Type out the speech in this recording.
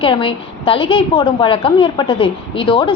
கிழமை தளிகை போடும் வழக்கம் ஏற்பட்டது. இதோடு.